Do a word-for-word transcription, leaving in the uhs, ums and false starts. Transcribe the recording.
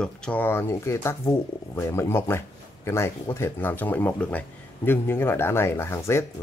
Cho những cái tác vụ về mệnh mộc này, cái này cũng có thể làm trong mệnh mộc được này. Nhưng những cái loại đá này là hàng rết.